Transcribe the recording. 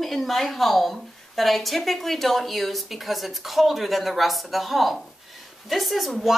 In my home that I typically don't use because it's colder than the rest of the home. This is one.